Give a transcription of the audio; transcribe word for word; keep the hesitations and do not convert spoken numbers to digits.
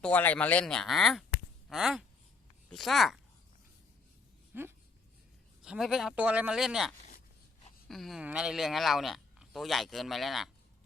ตัวอะไรมาเล่นเนี่ยฮะ ฮะ พิซซ่า หึ ทำไมไปเอาตัวอะไรมาเล่นเนี่ย อืมไม่ได้เรื่องนะเราเนี่ย ตัวใหญ่เกินไปแล้วนะ